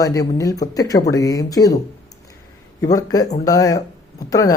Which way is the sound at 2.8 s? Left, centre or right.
Centre.